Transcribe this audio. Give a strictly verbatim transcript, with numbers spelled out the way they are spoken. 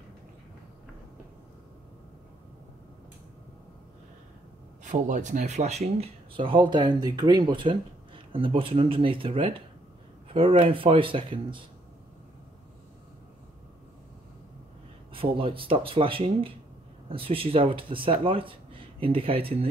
Fault light's now flashing, so hold down the green button and the button underneath the red for around five seconds. The fault light stops flashing and switches over to the set light, indicating